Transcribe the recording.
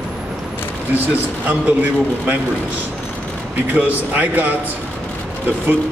This is unbelievable memories because I got the foot.